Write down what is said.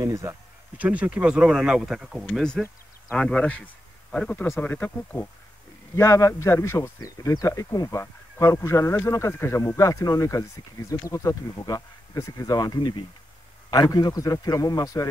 N'inzara. Icyo nicyo kibazo. Urabona nawe ubutaka ko bumeze, ahantu harashize, ariko turasaba leta kuko yaba byari bishobotse leta ikumva kwari ukujana nazo nka zikaja mu bwatsi, none ikazisikirize kuko tuba tubivuga, igasikiriza abantu n'ibintu, ariko inka ko zirapfira mu maso ya.